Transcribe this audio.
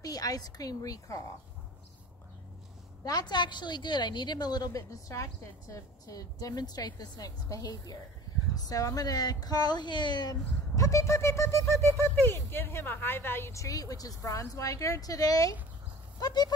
Ice cream recall. That's actually good. I need him a little bit distracted to demonstrate this next behavior. So I'm gonna call him puppy, puppy, puppy, puppy, puppy, and give him a high value treat, which is Braunschweiger today. Puppy,